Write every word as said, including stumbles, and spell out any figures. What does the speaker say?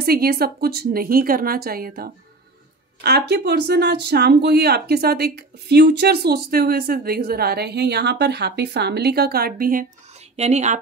से ये सब कुछ नहीं करना चाहिए था। आपके पर्सन आज शाम को ही आपके साथ एक फ्यूचर सोचते हुए से नजर आ रहे हैं। यहाँ पर हैप्पी फैमिली का कार्ड भी है, यानी आप।